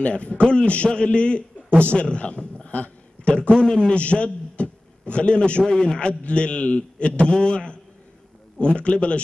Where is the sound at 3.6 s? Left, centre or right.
Centre.